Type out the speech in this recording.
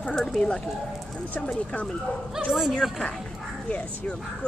For her to be lucky. Somebody come and join your pack. Yes, you're a good.